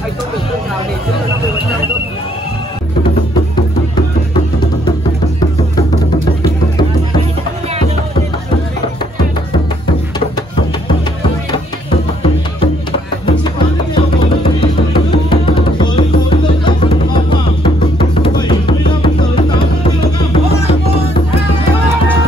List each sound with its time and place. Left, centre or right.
15.2 s music: centre